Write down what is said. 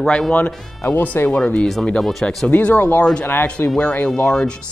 Right one. I will say, what are these? Let me double check. So these are a large, and I actually wear a large.